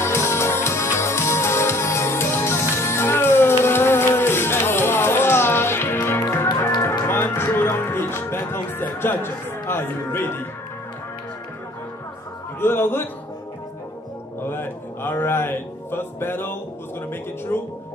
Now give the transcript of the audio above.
One throw down each battle set. Judges, are you ready? You good? All good? Alright. First battle, who's gonna make it through?